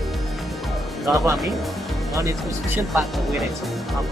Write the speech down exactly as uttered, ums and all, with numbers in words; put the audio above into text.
र अब हामी गणेशको स्पेसल पार्कमा गइरहेको छौँ। अब।